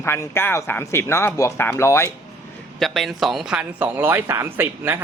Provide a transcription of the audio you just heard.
1,930 เนาะบวก 300 จะเป็น 2,230 นะ